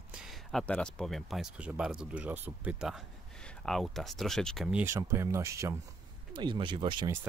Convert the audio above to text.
A teraz powiem Państwu, że bardzo dużo osób pyta auta z troszeczkę mniejszą pojemnością, no i z możliwością instalacji.